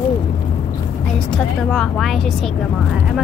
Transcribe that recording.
I just took them off. Why did I just take them off? I